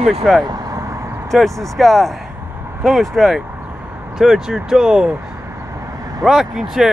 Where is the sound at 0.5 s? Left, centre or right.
Right.